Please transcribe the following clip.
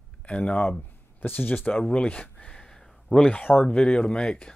And this is just a really, really hard video to make.